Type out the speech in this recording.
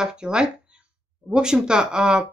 Ставьте лайк. В общем-то,